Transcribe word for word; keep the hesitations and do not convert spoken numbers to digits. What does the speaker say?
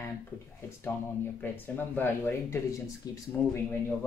And put your heads down on your beds. Remember, your intelligence keeps moving when you're